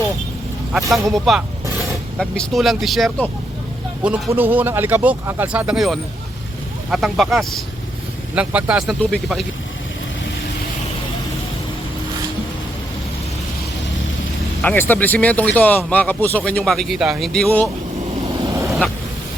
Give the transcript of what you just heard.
At nang humupa, nagmistulang disyerto. Punong-puno ho ng alikabok ang kalsada ngayon at ang bakas ng pagtaas ng tubig. Ang establishmentong ito, mga kapuso, inyong makikita, hindi ho.